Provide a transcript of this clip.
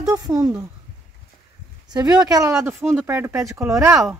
Do fundo. Você viu aquela lá do fundo, perto do pé de colorau?